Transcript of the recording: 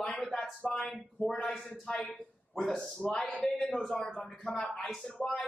Line with that spine, core nice and tight. With a slight bend in those arms, I'm going to come out nice and wide.